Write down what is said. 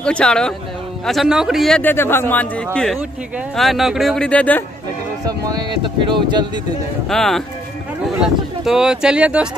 उछाड़ो। अच्छा नौकरी ये दे दे भगवान जी की, ठीक है। हाँ नौकरी उकरी दे दे, लेकिन वो सब मांगेंगे तो फिर वो जल्दी दे देगा। हाँ तो चलिए दोस्तों।